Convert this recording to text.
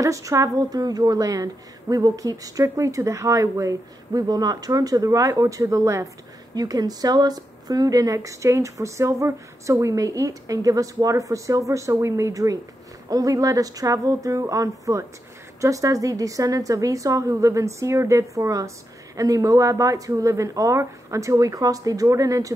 Let us travel through your land. We will keep strictly to the highway. We will not turn to the right or to the left. You can sell us food in exchange for silver, so we may eat, and give us water for silver, so we may drink. Only let us travel through on foot, just as the descendants of Esau who live in Seir did for us, and the Moabites who live in Ar, until we cross the Jordan into